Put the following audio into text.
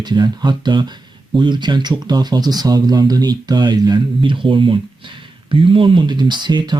Üretilen, hatta uyurken çok daha fazla salgılandığını iddia edilen bir hormon. Büyüme hormonu dediğimiz STH.